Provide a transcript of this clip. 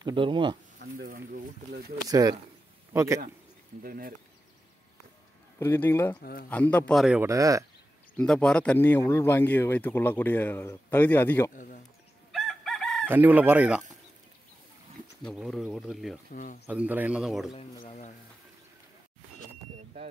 கிட்ட வருமா? சரி, ஓகே, புரிஞ்சுட்டிங்களா? அந்த பாறையை விட இந்த பாறை தண்ணியை உள் வாங்கி வைத்துக் கொள்ளக்கூடிய தகுதி அதிகம். தண்ணி உள்ள பாறை இதான். இந்த போர் ஓடுது இல்லையோ, அது இந்த லைனில் தான் ஓடுது.